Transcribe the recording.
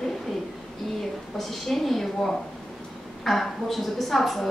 И посещение его, в общем, записаться.